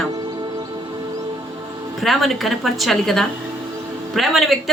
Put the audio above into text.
ప్రేమను కనపరచాలి కదా, ప్రేమను వ్యక్త.